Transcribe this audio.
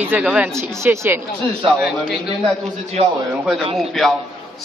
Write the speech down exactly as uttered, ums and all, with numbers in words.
这个问题，谢谢你。至少我们明天在都市计划委员会的目标。